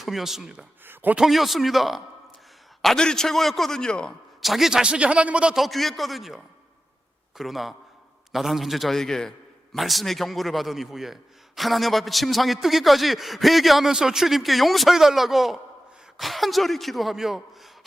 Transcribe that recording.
슬픔이었습니다. 고통이었습니다. 아들이 최고였거든요. 자기 자식이 하나님보다 더 귀했거든요. 그러나 나단 선지자에게 말씀의 경고를 받은 이후에 하나님 앞에 침상에 뜨기까지 회개하면서 주님께 용서해달라고 간절히 기도하며.